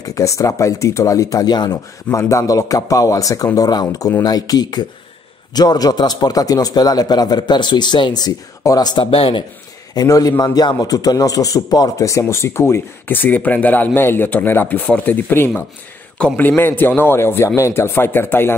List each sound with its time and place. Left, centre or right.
0.0 s a man's voice: left
2.1 s a man's voice: left
9.9 s a man's voice: left
13.2 s speech: left